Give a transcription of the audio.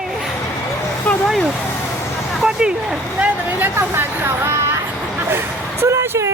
ခေါ်သွားယူကွက်တီပဲ လဲတမီးလည်းကောက်စားကြည့်ပါပါ ဆုလိုက်ရွှေ။